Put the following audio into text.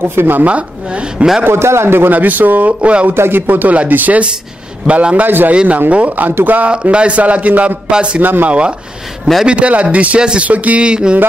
Akufi mama, mais kotala ndeko na biso oyo autaki Poto, la Duchesse, balangage ya ye nango, en tout cas ngai esalaki nga mpasi na mawa. Nayebi te la Duchesse soki nga.